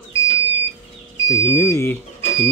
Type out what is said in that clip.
The humidity